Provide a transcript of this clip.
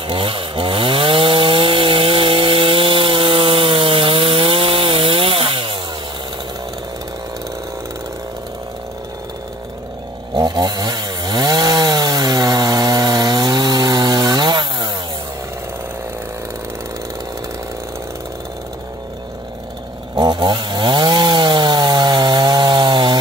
(no speech)